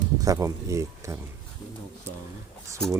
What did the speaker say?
ครับผมอีกครับผม 062 0